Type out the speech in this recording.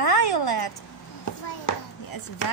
Violet. Violet. Yes,